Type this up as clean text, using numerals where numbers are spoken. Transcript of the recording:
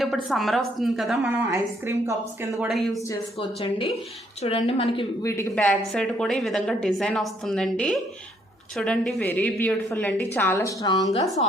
ఇప్పుడు సమ్మర్ వస్తుంది కదా, మనం ice cream cups కింద కూడా యూజ్ చేసుకోవచ్చండి. చూడండి, మనకి వీటికి బ్యాక్ సైడ్ కూడా ఈ విధంగా డిజైన్ వస్తుందండి. చూడండి, వెరీ బ్యూటిఫుల్ అండి. చాలా స్ట్రాంగ్గా.